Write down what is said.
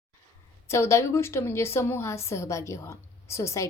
14वी गोष्ट म्हणजे समूहात सहभागी व्हा. सोसायटी.